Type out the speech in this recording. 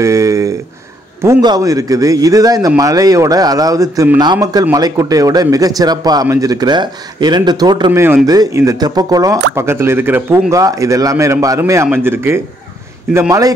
பூங்காவும் இருக்குது. இதுதான் இந்த மலையோட, அதாவது நாமக்கல் மலைக்கோட்டையோட மிகச்சிறப்பாக அமைஞ்சிருக்கிற இரண்டு தோற்றமே வந்து இந்த தெப்பக்குளம் பக்கத்தில் இருக்கிற பூங்கா, இதெல்லாமே ரொம்ப அருமையாக அமைஞ்சிருக்கு. இந்த மலை.